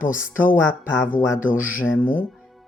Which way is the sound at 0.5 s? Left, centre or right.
Left.